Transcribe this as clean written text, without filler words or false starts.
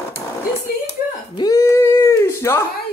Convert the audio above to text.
Desliga! Vixe, ó.